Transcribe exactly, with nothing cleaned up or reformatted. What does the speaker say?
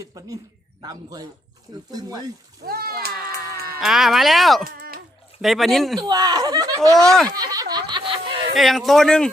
ปะนี่ตามคอยตึงเลย อ่ามาแล้ว ได้ปลานิน ตัว โอ้ยได้อย่างตัวหนึ่ง